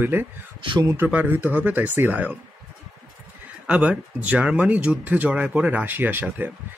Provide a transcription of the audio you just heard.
হইলে সমুদ্র পার হইতে হবে, তাই সি লায়ন। আবার জার্মানি যুদ্ধে জড়ায় পড়ে রাশিয়ার সাথে।